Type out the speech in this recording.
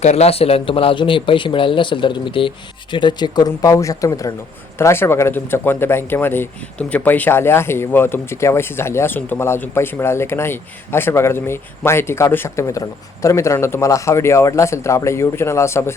करला असेल आणि तुम्हाला अजूनही पैसे मिळाले नसेल तर तुम्ही ते स्टेटस चेक करून पाहू शकता मित्रांनो. तर अशा प्रकारे तुमच्या कोणत्या बँकेमध्ये तुमचे पैसे आले आहे व तुमची KYC झाली असून तुम्हाला अजून पैसे मिळाले की नाही, अशा प्रकारे तुम्ही माहिती काढू शकता मित्रांनो. तर मित्रांनो, तुम्हाला हा व्हिडिओ आवडला असेल तर आपल्या यूट्यूब चॅनलला.